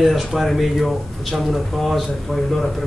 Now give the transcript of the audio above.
Della squadra è meglio facciamo una cosa e poi allora per